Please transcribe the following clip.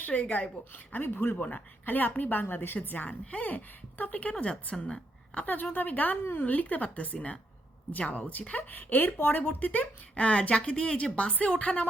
গাইবো, আমি ভুলবো না। খালি আপনি বাংলাদেশে যান। হ্যাঁ, তো আপনি কেন যাচ্ছেন না? আপনার জন্য তো আমি গান লিখতে পারতেছি না, যাওয়া উচিত। হ্যাঁ, এর পরবর্তীতে যাকে দিয়ে এই যে বাসে ওঠা নামা।